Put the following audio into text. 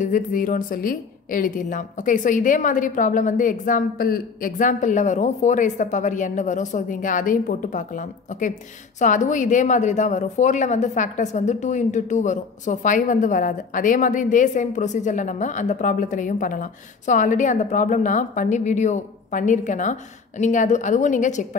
Digit 0ன்னு சொல்லி எழுதிடலாம். Okay, so இதே மாதிரி ப்ராப்ளம் வந்து எக்ஸாம்பிளில் வரும். 4 raise the power n வரும். ஸோ நீங்கள் அதையும் போட்டு பார்க்கலாம். ஓகே, ஸோ அதுவும் இதே மாதிரி தான் வரும். 4ல் வந்து ஃபேக்டர்ஸ் வந்து 2 into 2 வரும். ஸோ 5 வந்து வராது. அதே மாதிரி இதே சேம் ப்ரொசீஜரில் நம்ம அந்த ப்ராப்ளத்துலையும் பண்ணலாம். ஸோ ஆல்ரெடி அந்த ப்ராப்ளம் நான் பண்ணி வீடியோ பண்ணியிருக்கேன்னா நீங்கள் அதுவும் நீங்கள் செக்.